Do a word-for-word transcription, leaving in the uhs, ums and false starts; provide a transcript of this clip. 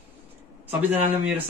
सबैजनालाई मेरो।